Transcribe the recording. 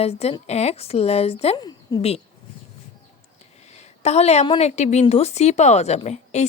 Less than x less than b। তাহলে এমন একটি বিন্দু সি পাওয়া যাবে। এই।